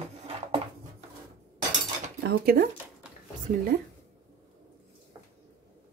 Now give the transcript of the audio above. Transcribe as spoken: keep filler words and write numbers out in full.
اهو كده، بسم الله.